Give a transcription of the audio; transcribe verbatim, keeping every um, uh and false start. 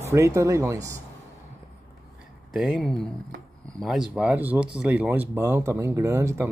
Freitas Leilões. Tem mais vários outros leilões bons também, grandes também.